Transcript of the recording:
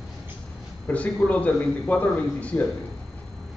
Versículos del 24 al 27.